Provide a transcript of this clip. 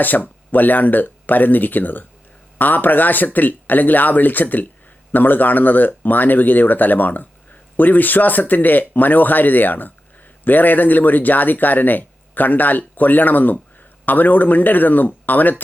വല്ലാണ്ട് പരന്നിരിക്കുന്നത്. ആ പ്രകാശത്തിൽ അല്ലെങ്കിൽ ആ വെളിച്ചത്തിൽ നമ്മൾ കാണുന്നത് മാനവികതയുടെ തലമാണ്, ഒരു വിശ്വാസത്തിന്റെ മനോഹാരിതയാണ്. വേറെ ഏതെങ്കിലും ഒരു ജാതിക്കാരനെ കണ്ടാൽ കൊല്ലണമെന്നും അവനോട് മിണ്ടരുതെന്നും അവനെ